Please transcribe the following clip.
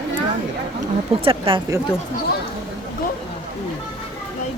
아, 복잡다, 여기도.